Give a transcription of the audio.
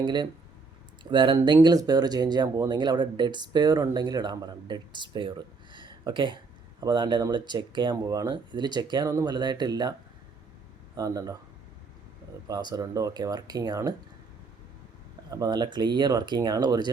വേറെ എന്തെങ്കിലും spare change ചെയ്യാൻ പോകുന്നെങ്കിൽ അവിടെ ഡെഡ് സ്പെയർ ഉണ്ടെങ്കിൽ ഇടാൻ പറയണം, dead spare. Okay, അപ്പോൾ അതാണ്ട് നമ്മൾ ചെക്ക് ചെയ്യാൻ പോവാണ്. ഇതിൽ ചെക്ക് ചെയ്യാനൊന്നും വലുതായിട്ടില്ല. അതുണ്ടല്ലോ, പാസ്വേഡ് ഉണ്ട്. ഓക്കെ, വർക്കിംഗ് ആണ്. അപ്പോൾ നല്ല ക്ലിയർ വർക്കിംഗ് ആണ്. ഒറിജിനൽ.